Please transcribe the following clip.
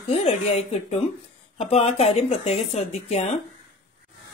റെഡിയായി കിട്ടും. അപ്പോൾ ആ കാര്യം പ്രത്യേകം ശ്രദ്ധിക്കുക.